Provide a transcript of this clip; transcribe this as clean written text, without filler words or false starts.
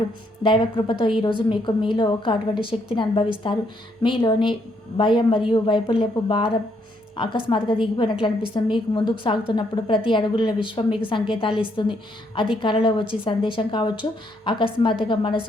దైవకృపతో ఈరోజు మీకు మీలో ఒక అటువంటి శక్తిని అనుభవిస్తారు. మీలోని భయం మరియు వైఫల్యపు భారం అకస్మాత్తుగా దిగిపోయినట్లు అనిపిస్తుంది. మీకు ముందుకు సాగుతున్నప్పుడు ప్రతి అడుగులో విశ్వం మీకు సంకేతాలు ఇస్తుంది. అది కలలో వచ్చే సందేశం కావచ్చు, అకస్మాత్తుగా మనసు.